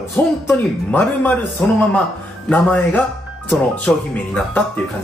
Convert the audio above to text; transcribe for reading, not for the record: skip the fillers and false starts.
本当に丸々そのまま名前がその商品名になったっていう感じ。